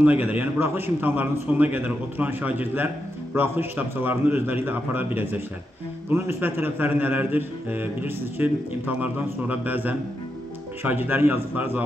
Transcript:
Sonuna qədər, yəni buraxılış imtahanlarının sonuna qədər oturan şagirdlər buraxılış kitabçalarını özləri ilə apara biləcəklər. Bunun müsbət tərəfləri nələrdir? Bilirsiniz ki, imtahanlardan sonra bəzən şagirdlərin yazdıqları